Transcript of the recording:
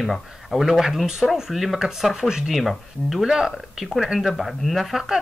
او واحد المصروف اللي ما كتصرفوش ديما. الدولة كيكون عندها بعض النفقات.